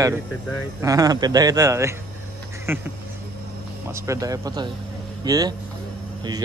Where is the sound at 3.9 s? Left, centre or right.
Centre.